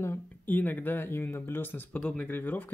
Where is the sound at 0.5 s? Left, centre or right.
Left.